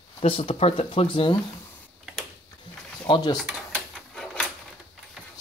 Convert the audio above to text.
This is the part that plugs in. So I'll just